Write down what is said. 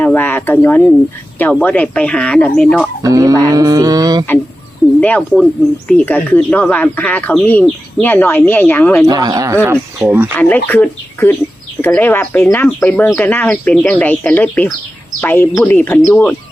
ว่าก็ย้อนเจ้าบ่ได้ไปหาน่ะแม่เนาะ ก็เลยว่าจั่งซี้ อันแนวพู้นพี่ก็คือเนาะว่าหาเขามีเมียน้อยเมียหยังแม่นบ่ ครับผม อันเลยคิด ก็เลยว่าไปนำไปเบิ่งกันหน้ามันเป็นจังใด ก็เลยไปผู้นี้เพิ่นอยู่